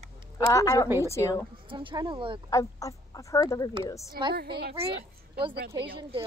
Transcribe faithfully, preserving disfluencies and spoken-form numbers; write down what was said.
Uh, I don't need to. I'm trying to look. I've, I've, I've heard the reviews. My favorite was the Cajun dill.